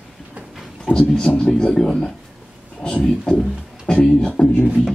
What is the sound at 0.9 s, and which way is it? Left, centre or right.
Speech, centre.